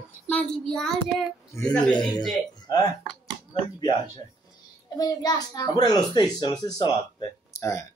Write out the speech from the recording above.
Ma ti piace? Eh? Non gli piace. E mi piace. Ma pure è lo stesso latte.